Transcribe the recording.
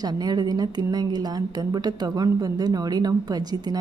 12 ದಿನ ತಿನ್ನಂಗಿಲ್ಲ ಅಂತಂದ್ಬಿಟ್ಟು ತೊಗೊಂಡು ಬಂದು ನೋಡಿ ನಮ್ಮ ಪಜ್ಜಿತಿನ.